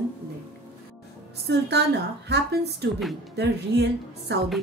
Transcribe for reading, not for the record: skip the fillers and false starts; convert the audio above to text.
Lake. Sultana happens to be the real Saudi.